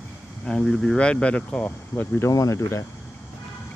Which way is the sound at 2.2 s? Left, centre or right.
Left.